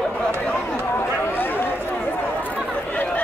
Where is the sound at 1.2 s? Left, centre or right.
Left.